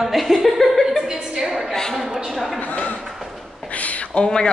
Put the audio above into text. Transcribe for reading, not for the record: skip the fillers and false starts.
It's a good stair workout. I don't know what you're talking about. Oh my god.